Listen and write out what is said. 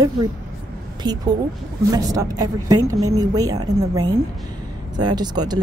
Delivery people messed up everything and made me wait out in the rain. So I just got delivered.